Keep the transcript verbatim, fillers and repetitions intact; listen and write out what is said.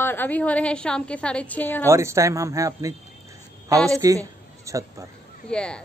और अभी हो रहे हैं शाम के साढ़े छः और, और इस टाइम हम हैं अपनी हाउस की छत पर। Yes.